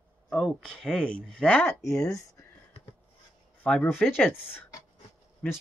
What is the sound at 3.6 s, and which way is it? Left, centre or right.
Speech, centre.